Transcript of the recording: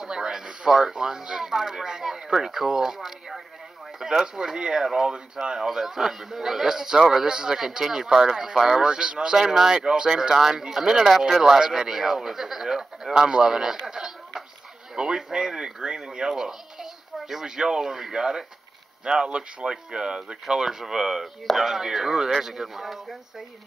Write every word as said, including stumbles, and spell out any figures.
Brand new fart ones. Pretty cool. But that's what he had all the time, all that time before that. Guess it's over. This is a continued part of the fireworks. Same night, same time, a minute after the last video. Yep, I'm loving it. But we painted it green and yellow. It was yellow when we got it. Now it looks like uh, the colors of a John Deere. Ooh, there's a good one.